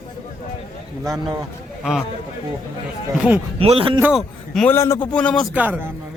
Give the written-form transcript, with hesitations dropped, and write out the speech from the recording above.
मुलांनो. हां. पप्पू नमस्कार. मुलांनो, मुलांनो, पप्पू नमस्कार.